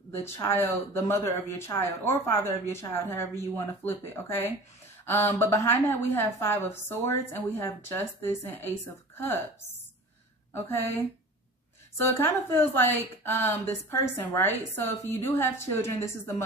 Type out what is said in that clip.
The child, the mother of your child or father of your child, however you want to flip it, okay? But behind that, we have Five of Swords and we have Justice and Ace of Cups, okay? So it kind of feels like this person, right? So if you do have children, this is the